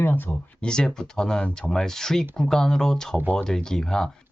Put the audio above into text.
이제부터는 정말 수익 구간으로 접어들기 위한.